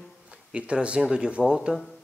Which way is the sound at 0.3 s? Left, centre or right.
Right.